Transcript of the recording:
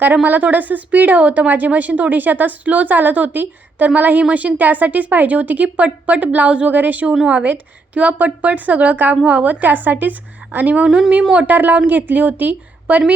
कारण मला थोडंसं स्पीड हवं होतं. माझी मशीन थोडीशी आता स्लो चालत होती, तर मला ही मशीन त्यासाठीच पाहिजे होती की पटपट ब्लाऊज वगैरे शिवून व्हावेत किंवा पटपट सगळं काम व्हावं त्यासाठीच. आणि म्हणून मी मोटार लावून घेतली होती. पण मी.